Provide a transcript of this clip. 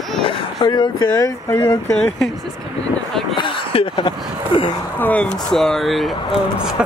Are you okay? Are you okay? He's just coming in to hug you. Yeah. I'm sorry. I'm sorry.